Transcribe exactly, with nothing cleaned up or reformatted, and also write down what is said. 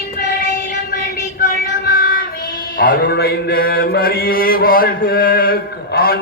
வேளையிலும் வேண்டிக் கொள்ளும். ஆமென். அருள் நிறைந்த மரியே வாழ்க.